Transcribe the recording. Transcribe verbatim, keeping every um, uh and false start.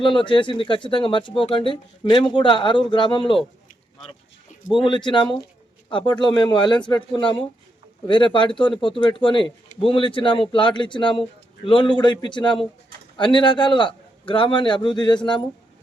లో చేసింది ఖచ్చితంగా మర్చిపోకండి. మేము కూడా ఆరూరు గ్రామంలో భూములు ఇచ్చినాము. అప్పట్లో మేము అలయన్స్ పెట్టుకున్నాము. వేరే పార్టీతో పొత్తు పెట్టుకొని భూములు ఇచ్చినాము, ప్లాట్లు ఇచ్చినాము, లోన్లు కూడా ఇప్పించినాము. అన్ని రకాలుగా గ్రామాన్ని అభివృద్ధి చేసినాము.